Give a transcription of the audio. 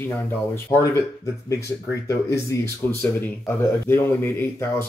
Part of it that makes it great, though, is the exclusivity of it. They only made 8,000